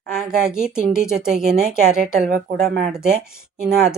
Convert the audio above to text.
ಹಾಗಾಗಿ ತಿಂಡಿ ಜೊತೆಗೇ ಕ್ಯಾರೆಟ್ ಹಲ್ವ ಕೂಡ ಮಾಡಿದೆ. ಇನ್ನು ಅದು.